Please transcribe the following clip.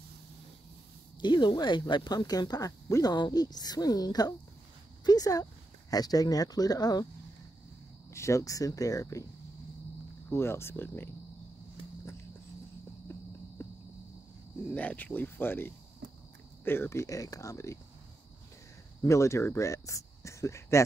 Either way, like pumpkin pie, we gonna eat swing ho. Peace out. Hashtag naturally the O. Jokes and therapy. Who else but me? Naturally funny. Therapy and comedy. Military brats. That's